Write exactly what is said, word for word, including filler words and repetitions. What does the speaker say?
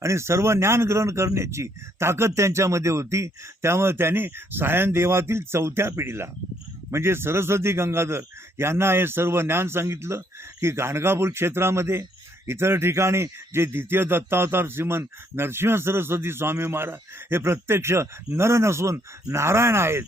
आणि सर्व ज्ञान ग्रहण करण्याची ताकद त्यांच्यामध्ये होती. त्यामुळे त्यांनी सायनदेवातील चौथ्या पिढीला म्हणजे सरस्वती गंगाधर यांना हे सर्व ज्ञान सांगितलं की गाणगापूर क्षेत्रामध्ये, इतर ठिकाणी जे द्वितीय दत्तावतार श्रीमन नरसिंह सरस्वती स्वामी महाराज हे प्रत्यक्ष नर नसून नारायण आहेत.